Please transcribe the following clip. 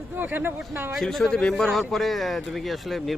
ওখানে ভোট না হয়। শিল্পী সমিতির মেম্বার হওয়ার পরে তুমি কি আসলে?